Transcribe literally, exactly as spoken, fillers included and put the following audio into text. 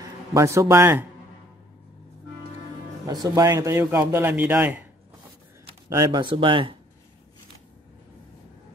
Bài số ba. Bài số ba người ta yêu cầu chúng ta làm gì đây? Đây bài số ba.